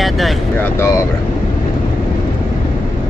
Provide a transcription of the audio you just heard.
Ja, dobra.